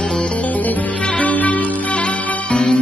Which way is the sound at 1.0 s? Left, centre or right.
Left.